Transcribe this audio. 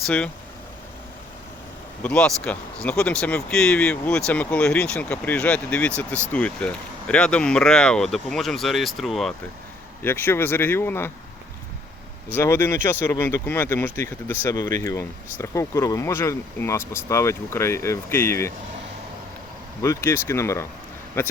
Будь ласка, знаходимося ми в Києві, вулиця Миколи Грінченка. Приїжджайте, дивіться, тестуйте. Рядом МРЕО, допоможемо зареєструвати. Якщо ви з регіону, за годину часу робимо документи, можете їхати до себе в регіон. Страховку робимо, може, у нас поставить в Києві. Будуть київські номера.